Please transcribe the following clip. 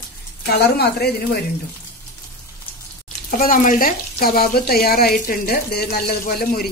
Colour മാത്രമേ ഇതിന് വരുന്നുള്ളൂ. അപ്പോൾ നമ്മളുടെ കബാബ് തയ്യാറായിട്ടുണ്ട്. ഇത് നല്ലതുപോലെ.